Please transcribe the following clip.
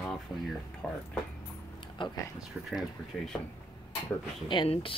Off when you're parked. Okay. It's for transportation purposes. And